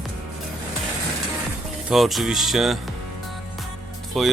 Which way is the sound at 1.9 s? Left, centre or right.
Centre.